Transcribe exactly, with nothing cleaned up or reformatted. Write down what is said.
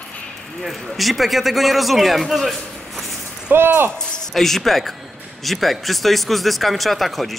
Zipek, ja tego nie rozumiem. O! Ej, Zipek. Zipek, przy stoisku z deskami trzeba tak chodzić.